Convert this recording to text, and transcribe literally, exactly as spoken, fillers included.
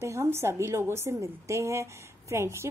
पे हम सभी लोगों से मिलते हैं, फ्रेंडशिप।